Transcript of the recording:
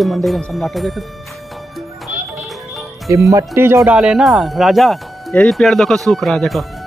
मंदिर एकदम सन्नाटा देखो। ये मट्टी जो डाले ना राजा, ये भी पेड़ देखो सूख रहा है, देखो।